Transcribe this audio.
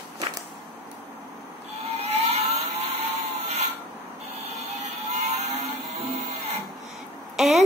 And